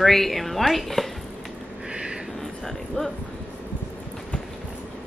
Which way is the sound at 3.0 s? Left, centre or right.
Left.